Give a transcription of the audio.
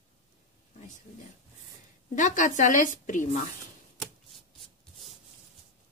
Hai să vedem. Dacă ați ales prima.